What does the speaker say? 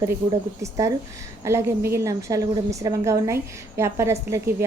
కూడా గుర్తిస్తారు. అలాగే మిగిలిన అంశాలు కూడా మిశ్రమంగా ఉన్నాయి. వ్యాపారస్తులకి.